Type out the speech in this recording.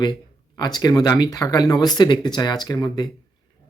আজকের মধ্যে, আমি থাকাকালীন অবস্থায় দেখতে চাই আজকের মধ্যে।